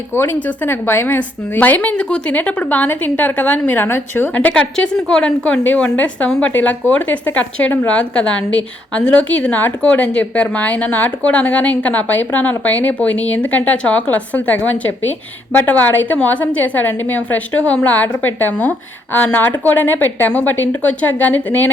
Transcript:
కోడిని చూస్తే నాకు భయం వేస్తుంది. భయం ఎందుకు, తినేటప్పుడు బాగానే తింటారు కదా అని మీరు అనొచ్చు. అంటే కట్ చేసిన కోడి అనుకోండి వండేస్తాము, బట్ ఇలా కోడి తెస్తే కట్ చేయడం రాదు కదా అండి. అందులోకి ఇది నాటుకోడి అని చెప్పారు మా ఆయన. నాటుకోడి అనగానే ఇంకా నా పై ప్రాణాలు పైనే పోయినాయి, ఎందుకంటే ఆ చాకులు అస్సలు తెగవని చెప్పి. బట్ వాడైతే మోసం చేశాడండి. మేము ఫ్రెష్ టు హోమ్లో ఆర్డర్ పెట్టాము, ఆ నాటుకోడనే పెట్టాము. బట్ ఇంటికి వచ్చాక కానీ నేను.